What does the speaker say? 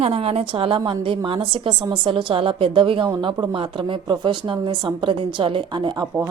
అనగానే చాలామంది మానసిక సమస్యలు చాలా పెద్దవిగా ఉన్నప్పుడు మాత్రమే ప్రొఫెషనల్ని సంప్రదించాలి అనే అపోహ.